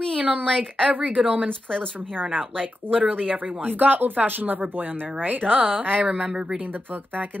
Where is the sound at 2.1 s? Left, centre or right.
Right.